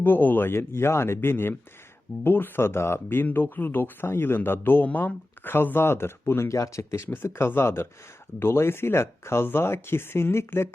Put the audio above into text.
Bu olayın, yani benim Bursa'da 1990 yılında doğmam kazadır. Bunun gerçekleşmesi kazadır. Dolayısıyla kaza kesinlikle